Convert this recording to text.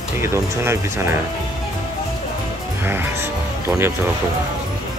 이게 엄청나게 비싸네. 아, 돈이 없어갖고.